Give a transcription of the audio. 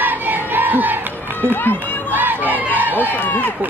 So, most, I mean, he's a cool.